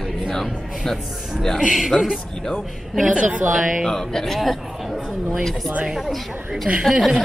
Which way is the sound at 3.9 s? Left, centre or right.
Centre.